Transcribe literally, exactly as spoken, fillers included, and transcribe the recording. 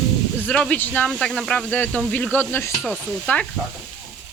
Zrobić nam tak naprawdę tą wilgotność sosu, tak? Tak.